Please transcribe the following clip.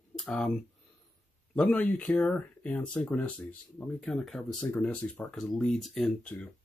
Let them know you care and synchronicities. Let me kind of cover the synchronicities part because it leads into